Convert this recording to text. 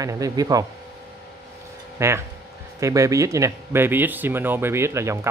Này thấy VIP không? Nè, cây BBX như nè, BBX Shimano BBX là dòng.